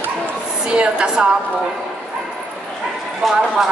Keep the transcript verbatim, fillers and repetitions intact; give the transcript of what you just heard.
Sieltä saapuu Barbara.